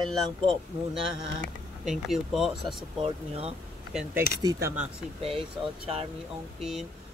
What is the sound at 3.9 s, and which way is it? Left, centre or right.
Speech, centre.